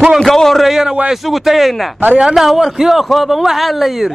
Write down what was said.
Kulanka u horreeyana waa isugu tegaynaa. Aryaadhaha warkii oo kooban waxaa la yidhi.